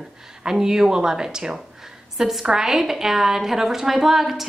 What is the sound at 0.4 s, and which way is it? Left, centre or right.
A woman's voice, centre.